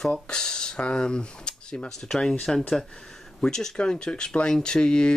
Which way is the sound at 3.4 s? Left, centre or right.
Centre.